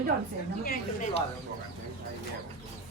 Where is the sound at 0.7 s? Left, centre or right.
Left.